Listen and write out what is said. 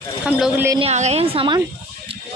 हम लोग लेने आ गए हैं सामान।